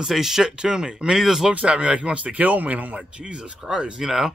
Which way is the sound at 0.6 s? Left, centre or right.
Right.